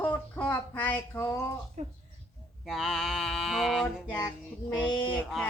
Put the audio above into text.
ษขออภัยขอ จ้า พรจากคุณแม่ค่ะ